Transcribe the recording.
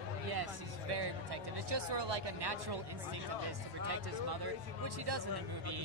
Yes, he's very protective. It's just sort of like a natural instinct of his to protect his mother, which he does in the movie.